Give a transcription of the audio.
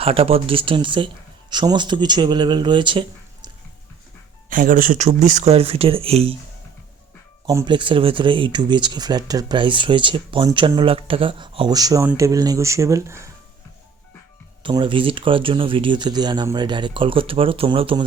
হাঁটাপথ ডিস্টেন্সে সমস্ত কিছু অ্যাভেলেবেল রয়েছে। 1124 স্কোয়ার ফিটের এই কমপ্লেক্সের ভেতরে এই 2 বিএইচকে ফ্ল্যাটটার প্রাইস রয়েছে 55 লাখ টাকা। অবশ্যই on table negotiable. তোমরা ভিজিট করার জন্য ভিডিওতে দেওয়া নাম্বারে ডাইরেক্ট কল করতে পারো। তোমরাও তোমাদের।